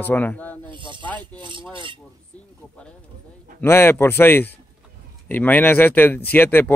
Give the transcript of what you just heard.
Zona. La de mi papá y tiene 9 por 5 parece, o 6. 9 por 6. Imagínense este 7 por